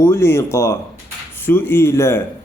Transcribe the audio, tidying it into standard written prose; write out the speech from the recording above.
Hulika, suile.